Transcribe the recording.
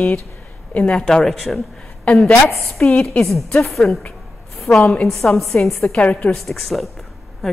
In that direction. And that speed is different from, in some sense, the characteristic slope.